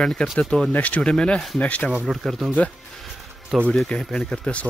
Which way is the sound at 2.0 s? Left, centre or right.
Centre.